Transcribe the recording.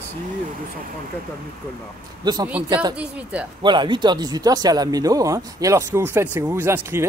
Ici, 234 avenue de Colmar. 234. 8h, 18h. Voilà, 8h, 18h, c'est à la Meinau. Hein. Et alors, ce que vous faites, c'est que vous vous inscrivez.